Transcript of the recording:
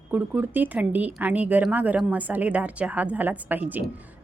कुडकुडती थंडी आणि गरमागरम मसालेदार चहा झालाच पाहिजे.